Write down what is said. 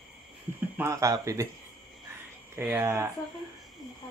Mga copy din. Kaya, Sakit.